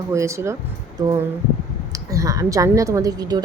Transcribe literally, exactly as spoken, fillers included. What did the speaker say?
হয়েছিল। তো হ্যাঁ, আমি জানি না তোমাদের ভিডিওটা।